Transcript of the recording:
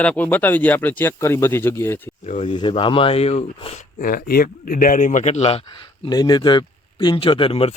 કોઈ બતાવી દઈએ, આપણે ચેક કરી બધી જગ્યાએથી. જોજી સાહેબ, આમાં એવું એક ડાયરીમાં કેટલા નહીં નહીં તો 75 મરચાં.